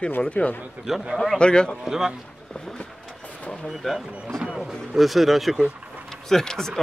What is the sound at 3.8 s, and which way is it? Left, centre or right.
Speech, centre.